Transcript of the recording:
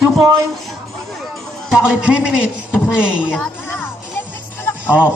2 points. Exactly 3 minutes to play. Oh.